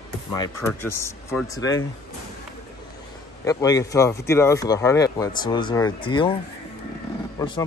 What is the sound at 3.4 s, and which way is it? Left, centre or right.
Speech, centre.